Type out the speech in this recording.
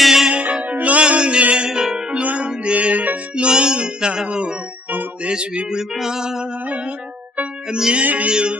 လွမ်းနေလွမ်းနေလွမ်းတာဖို့အောင်တဲ့ရွှေပွင့်ပါအမြဲပြေ။